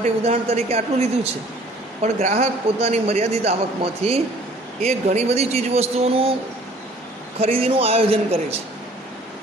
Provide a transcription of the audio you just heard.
ઉદાહરણ તરીકે આટલું લીધું છે, પણ ગ્રાહક પોતાની મર્યાદિત આવકમાંથી એ ઘણી બધી ચીજવસ્તુઓનું ખરીદીનું આયોજન કરે છે.